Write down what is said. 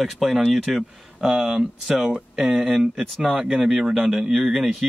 Explain on YouTube. And it's not going to be redundant. You're going to hear.